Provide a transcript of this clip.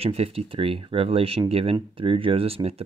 53, Revelation given through Joseph Smith the